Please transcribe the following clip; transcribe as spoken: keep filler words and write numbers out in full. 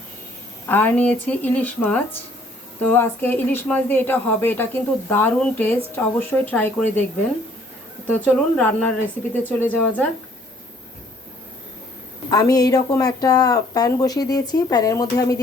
আর নিয়েছি ইলিশ মাছ। তো আজকে ইলিশ মাছ দিয়ে এটা হবে, এটা কিন্তু দারুণ টেস্ট, অবশ্যই ট্রাই করে দেখবেন। তো চলুন রান্নার রেসিপিতে চলে যাওয়া যাক। আমি এই রকম একটা প্যান বসিয়ে দিয়েছি, প্যানের মধ্যে আমি।